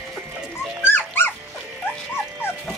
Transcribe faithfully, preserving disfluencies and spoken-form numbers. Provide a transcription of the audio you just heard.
Heading down now.